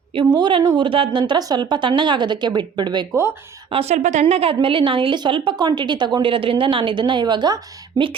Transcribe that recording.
ಇವು ಮೂರನ್ನು ಹುರಿದಾದ ನಂತರ ಸ್ವಲ್ಪ ತಣ್ಣಗಾಗೋದಕ್ಕೆ ಬಿಟ್ಬಿಡಬೇಕು. ಸ್ವಲ್ಪ ತಣ್ಣಗಾದ್ಮೇಲೆ ನಾನಿಲ್ಲಿ ಸ್ವಲ್ಪ ಕ್ವಾಂಟಿಟಿ ತೊಗೊಂಡಿರೋದ್ರಿಂದ ನಾನು ಇದನ್ನು ಇವಾಗ.